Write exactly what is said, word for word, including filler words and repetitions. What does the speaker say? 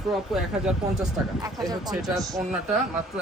আপু এক হাজার পঞ্চাশ টাকা। এই হচ্ছে এটার ওড়নাটা মাত্র।